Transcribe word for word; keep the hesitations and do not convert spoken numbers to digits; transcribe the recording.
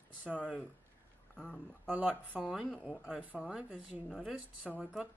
So um, I like fine or oh five, as you noticed. So I got